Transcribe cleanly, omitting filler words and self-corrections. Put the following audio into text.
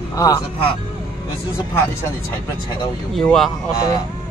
有时怕，有时就是怕一下你踩 brake 踩到油。油啊，OK。